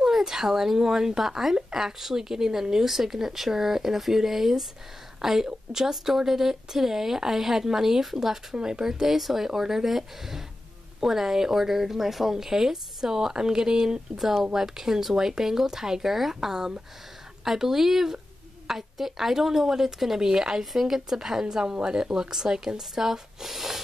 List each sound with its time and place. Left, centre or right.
0.0 s speech: centre